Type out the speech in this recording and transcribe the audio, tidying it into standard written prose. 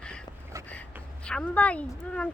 잠바 입으면.